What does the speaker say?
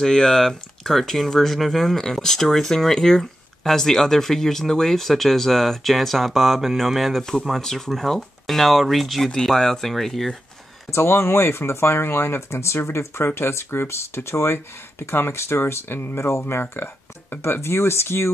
A cartoon version of him and story thing right here. Has the other figures in the wave, such as Janet Silent Bob and No Man, the Poop Monster from Hell. And now I'll read you the bio thing right here. It's a long way from the firing line of the conservative protest groups to toy to comic stores in middle America. But View Askew.